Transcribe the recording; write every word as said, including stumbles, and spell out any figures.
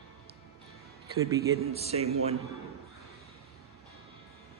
Could be getting the same one.